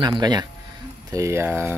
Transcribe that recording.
Năm cả nhà. Thì.